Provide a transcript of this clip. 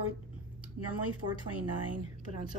Normally $4.29, but on sale.